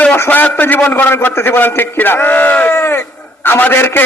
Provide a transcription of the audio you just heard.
অসহায়ত্ব জীবন গঠন করতেছি, বলেন ঠিক কিনা? আমাদেরকে।